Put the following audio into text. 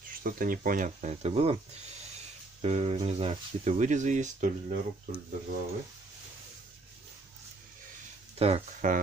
Что-то непонятное это было. Не знаю, какие-то вырезы есть, то ли для рук, то ли для головы. Так,